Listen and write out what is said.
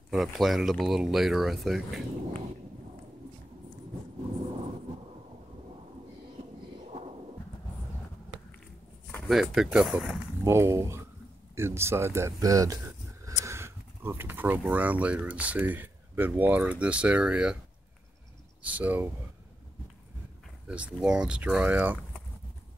But I planted them a little later, I think. I may have picked up a mole inside that bed. I'll have to probe around later and see. I've been watering this area, so as the lawns dry out,